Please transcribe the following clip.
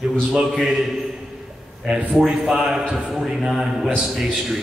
It was located at 45 to 49 West Bay Street.